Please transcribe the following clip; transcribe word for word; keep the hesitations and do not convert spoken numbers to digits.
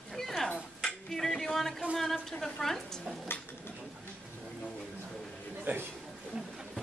Yeah. Peter, do you want to come on up to the front?